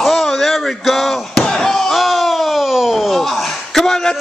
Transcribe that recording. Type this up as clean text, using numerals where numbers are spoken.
Oh, there we go. Oh! Come on, let's